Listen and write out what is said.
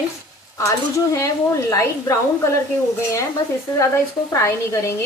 आलू जो है वो light brown colour के हो गए हैं, बस इससे ज़्यादा इसको फ्राई नहीं करेंगे।